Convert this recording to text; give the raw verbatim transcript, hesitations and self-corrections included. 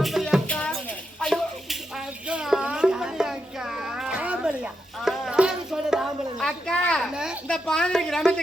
அக்கா, ஐயோ அக்கா, ஆம்பளை அக்கா. ஆம்பளையா? யாரு சொன்னது ஆம்பளை? அக்கா, இந்த பாதிரி கிராமத்துக்கு.